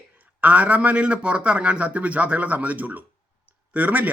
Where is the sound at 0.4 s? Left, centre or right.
Centre.